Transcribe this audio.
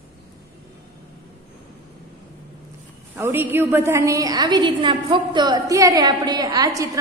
આવડી ગયું બધાને? આવી રીતના ફક્ત અત્યારે આપણે આ ચિત્ર.